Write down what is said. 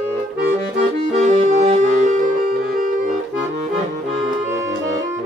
(no speech)